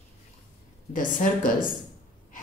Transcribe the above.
The circles.